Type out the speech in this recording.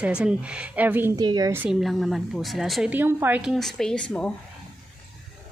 And every interior, same lang naman po sila. So, ito yung parking space mo.